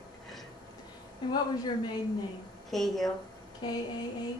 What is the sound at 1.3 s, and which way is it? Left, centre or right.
Speech, centre.